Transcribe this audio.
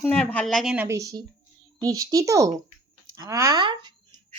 এখন আর ভাল লাগে না বেশি, মিষ্টি তো। আর।